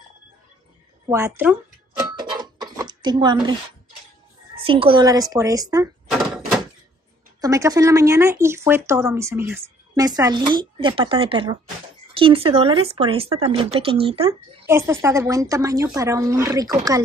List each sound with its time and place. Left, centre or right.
1.0 s speech: centre
2.0 s doorbell: centre
4.6 s speech: centre
6.0 s door: centre
7.3 s speech: centre
14.7 s speech: centre